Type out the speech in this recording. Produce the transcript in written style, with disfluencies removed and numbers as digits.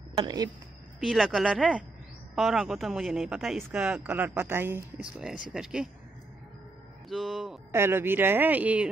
और ये पीला कलर है, और आपको तो मुझे नहीं पता, इसका कलर पता ही। इसको ऐसे करके जो एलोवेरा है ये।